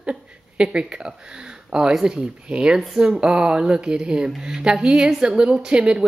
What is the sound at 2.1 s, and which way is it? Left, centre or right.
A woman's voice, right.